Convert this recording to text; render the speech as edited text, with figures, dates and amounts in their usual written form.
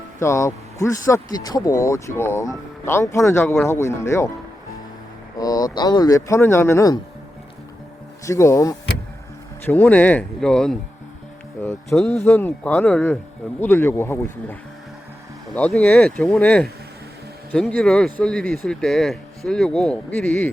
자, 굴삭기 초보 지금 땅 파는 작업을 하고 있는데요. 땅을 왜 파느냐 하면은 지금 정원에 이런 전선관을 묻으려고 하고 있습니다. 나중에 정원에 전기를 쓸 일이 있을 때 쓰려고 미리.